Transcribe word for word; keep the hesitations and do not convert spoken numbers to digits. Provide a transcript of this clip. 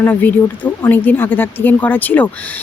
ভিডিওটা তো অনেক দিন আগে থাকতে করা ছিল।